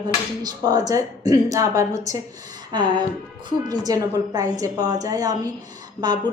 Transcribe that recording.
ভালো জিনিস পাওয়া যায়, আবার হচ্ছে খুব রিজনেবল প্রাইসে পাওয়া যায়। আমি বাবুর।